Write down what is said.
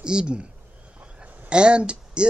Eden, and